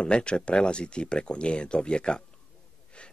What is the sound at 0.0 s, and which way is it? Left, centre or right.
Speech, left.